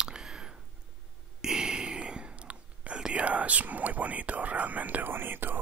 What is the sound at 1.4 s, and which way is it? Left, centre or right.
Whispering, centre.